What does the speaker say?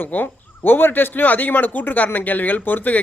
இருக்கும். ஒவ்வொரு டெஸ்ட்லையும் அதிகமான கூற்று காரண கேள்விகள், பொறுத்துக.